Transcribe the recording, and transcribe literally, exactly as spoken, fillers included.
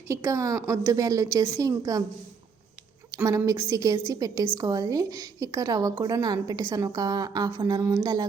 ఇక ఉద్దిబ్యాళ్ళు వచ్చేసి ఇంకా మనం మిక్సీకి వేసి పెట్టేసుకోవాలి. ఇక రవ్వ కూడా నానపెట్టేసాను ఒక half an hour ముందు. అలా.